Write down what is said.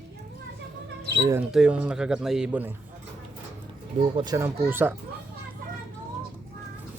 Ayan, ito yung nakagat na ibon eh. Dukot siya ng pusa.